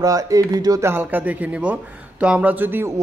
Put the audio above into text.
আমরা এই ভিডিওতে হালকা দেখে নিব। তো আমরা যদি